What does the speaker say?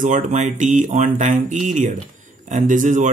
What my T on time period, and this is what.